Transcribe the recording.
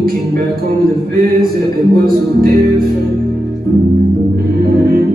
Came back home to visit, it was so different.